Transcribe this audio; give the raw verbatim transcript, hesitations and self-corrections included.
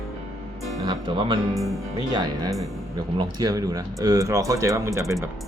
นะครับ แต่ว่ามันไม่ใหญ่นะ เดี๋ยวผมลองเทียบให้ดูนะ เออ เราเข้าใจว่ามันจะเป็นแบบ